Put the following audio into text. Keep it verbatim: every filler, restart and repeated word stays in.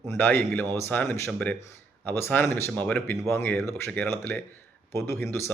ഉണ്ടായെങ്കിലും അവസാന നിമിഷം വരെ അവസാന നിമിഷം അവരും പിൻവാങ്ങുകയായിരുന്നു. പക്ഷേ കേരളത്തിലെ പൊതു ഹിന്ദു.